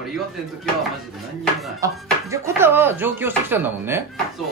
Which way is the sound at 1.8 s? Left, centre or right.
Centre.